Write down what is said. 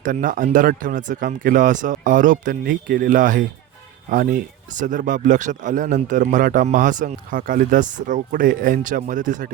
त्यांना अंधारात ठेवण्याचं काम केलं असा आरोप त्यांनी केलेला आहे. आणि सदर बाब लक्षात आल्यानंतर मराठा महासंघ हा कालिदास रोकडे यांच्या मदतीसाठी.